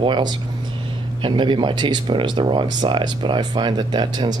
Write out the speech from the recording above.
Oils, and maybe my teaspoon is the wrong size, but I find that that tends